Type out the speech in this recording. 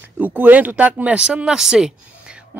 O coentro está começando a nascer.